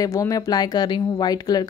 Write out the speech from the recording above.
वो मैं अप्लाई कर रही हूँ वाइट कलर।